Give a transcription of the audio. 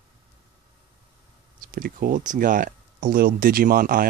It's pretty cool. It's got a little Digimon eye